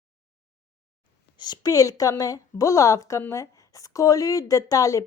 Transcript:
Шпильками, булавками сколюють деталі.